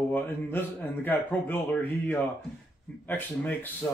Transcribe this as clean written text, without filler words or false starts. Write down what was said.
And the guy ProBuilder, he actually makes